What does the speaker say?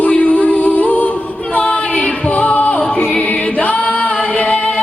Навік покидає.